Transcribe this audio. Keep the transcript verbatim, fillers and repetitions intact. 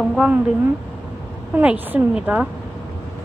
형광등 하나 있습니다.